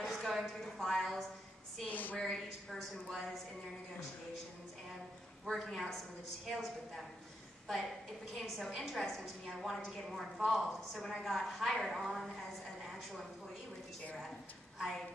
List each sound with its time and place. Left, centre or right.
0.0 s a woman's voice: centre
1.9 s a woman's voice: left
2.1 s a woman's voice: centre
5.5 s a woman's voice: centre
8.4 s a woman's voice: centre